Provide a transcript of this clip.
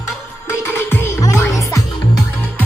Ama ni Lisa.